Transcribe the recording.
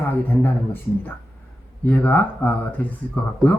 하게 된다는 것입니다. 이해가 되셨을 것 같고요.